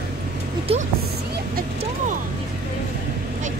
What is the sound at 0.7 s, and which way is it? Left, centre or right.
Music, right.